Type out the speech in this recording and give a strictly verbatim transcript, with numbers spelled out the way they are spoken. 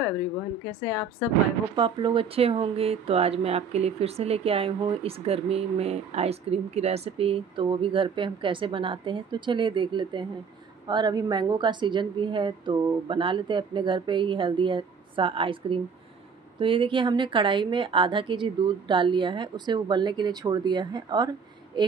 Everyone, कैसे हैं आप सब? I hope आप लोग अच्छे होंगे। तो आज मैं आपके लिए फिर से लेके आई हूँ इस गर्मी में आइसक्रीम की रेसिपी, तो वो भी घर पे हम कैसे बनाते हैं तो चलिए देख लेते हैं। और अभी मैंगो का सीज़न भी है तो बना लेते हैं अपने घर पे ही हेल्दी सा आइसक्रीम। तो ये देखिए, हमने कढ़ाई में आधा के जी दूध डाल लिया है, उसे उबलने के लिए छोड़ दिया है और एक।